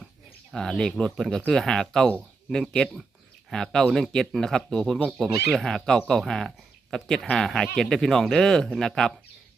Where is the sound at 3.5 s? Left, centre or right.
Centre.